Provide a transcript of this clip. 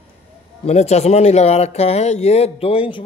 मैंने चश्मा नहीं लगा रखा है। ये 2 इंच।